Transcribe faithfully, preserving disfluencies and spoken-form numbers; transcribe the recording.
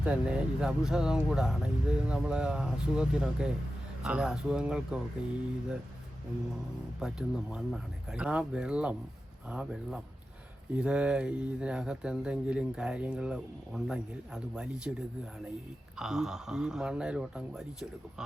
തന്നെ ഇത് ഔഷധം കൂടാണ്. ഇത് നമ്മൾ അസുഖത്തിനൊക്കെ, ചില അസുഖങ്ങൾക്കൊക്കെ ഈ ഇത് ഉം, പറ്റുന്ന മണ്ണാണ്. ആ വെള്ളം ആ വെള്ളം ഇത് ഇതിനകത്ത് എന്തെങ്കിലും കാര്യങ്ങൾ ഉണ്ടെങ്കിൽ അത് വലിച്ചെടുക്കുകയാണ്. ഈ ഈ- ഈ മണ്ണയിലോട്ടങ്ങ് വലിച്ചെടുക്കും.